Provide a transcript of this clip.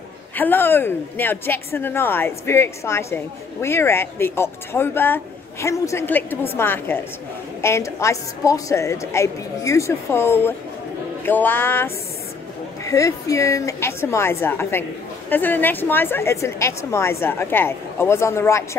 Hello! Now Jackson and I, it's very exciting. We are at the October Hamilton Collectables Market and I spotted a beautiful glass perfume atomizer, I think. Is it an atomizer? It's an atomizer. Okay, I was on the right track.